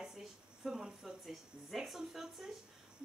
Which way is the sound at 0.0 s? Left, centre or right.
Centre.